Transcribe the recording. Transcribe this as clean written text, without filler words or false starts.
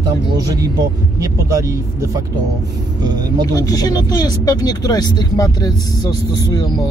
Tam włożyli, bo nie podali de facto modułu. No to jest pewnie któraś z tych matryc, co stosują.